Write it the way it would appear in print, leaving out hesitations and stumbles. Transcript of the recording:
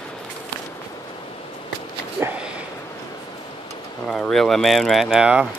I'm gonna reel him in right now.